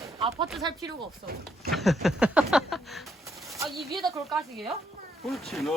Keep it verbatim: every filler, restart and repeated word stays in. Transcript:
아파트 살 필요가 없어. 아, 이 위에다 그걸 까시게요? 그렇지. 너.